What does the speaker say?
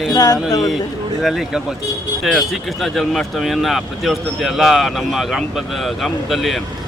ನಾನು ಈ ಇದರಲ್ಲಿ ಕೇಳ್ಕೊಳ್ತೀನಿ. ಮತ್ತು ಶ್ರೀಕೃಷ್ಣ ಜನ್ಮಾಷ್ಟಮಿಯನ್ನು ಪ್ರತಿ ವರ್ಷದಂತೆ ಎಲ್ಲ ನಮ್ಮ ಗ್ರಾಮದಲ್ಲಿ.